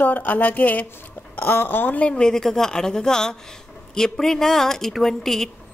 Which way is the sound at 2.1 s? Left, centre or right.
Centre.